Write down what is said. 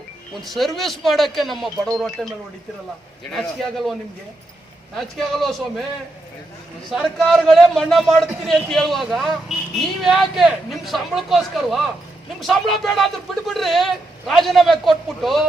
ಒಂದು ಸರ್ವಿಸ್ ಮಾಡೋಕ್ಕೆ ನಮ್ಮ ಬಡವ್ರ ಹೊಟ್ಟೆ ಮೇಲೆ ಹೊಡಿತೀರಲ್ಲ, ನಾಚಿಕೆ ಆಗಲ್ವಾ ನಿಮಗೆ? ನಾಚಿಕೆ ಆಗಲ್ವಾ ಸ್ವಾಮಿ? ಸರ್ಕಾರಗಳೇ ಮನ್ನಾ ಮಾಡ್ತೀನಿ ಅಂತ ಹೇಳುವಾಗ ನೀವ್ಯಾಕೆ ನಿಮ್ಮ ಸಂಬಳಕ್ಕೋಸ್ಕರವಾ? ನಿಮ್ಗೆ ಸಂಬಳ ಬೇಡ ಅಂದ್ರೆ ಬಿಟ್ಬಿಡ್ರಿ, ರಾಜೀನಾಮೆ ಕೊಟ್ಬಿಟ್ಟು.